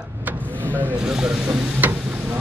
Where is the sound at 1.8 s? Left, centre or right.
Right.